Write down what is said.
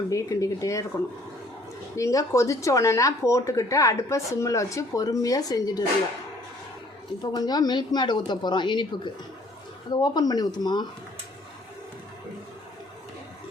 அப்படியே கிண்டிக்கிட்டே இருக்கணும். நீங்கள் கொதிச்ச உடனே போட்டுக்கிட்டு அடுப்பை சிம்மில் வச்சு பொறுமையாக செஞ்சுட்டு இருங்க. இப்போ கொஞ்சம் மில்க் மேடு ஊற்ற போகிறோம் இனிப்புக்கு. அதை ஓப்பன் பண்ணி ஊற்றுமா.